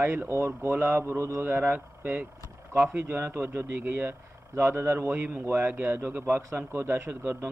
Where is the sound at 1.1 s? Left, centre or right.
Right.